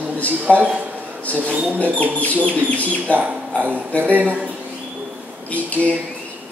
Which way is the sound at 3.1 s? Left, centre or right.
Right.